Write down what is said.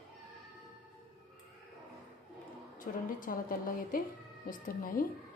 చూడండి, చాలా తెల్లగా అయితే వస్తున్నాయి.